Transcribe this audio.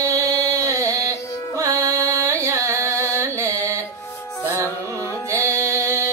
मायाले सम्झे।